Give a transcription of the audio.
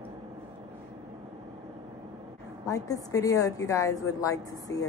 Like this video if you guys would like to see a